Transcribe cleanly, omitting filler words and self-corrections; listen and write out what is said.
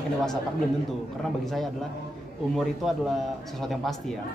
Dewasa, tapi belum tentu. Karena bagi saya adalah umur itu adalah sesuatu yang pasti ya.